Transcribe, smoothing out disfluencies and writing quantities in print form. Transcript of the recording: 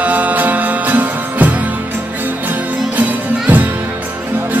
(no speech)